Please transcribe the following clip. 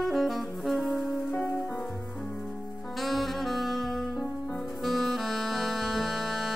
(no speech)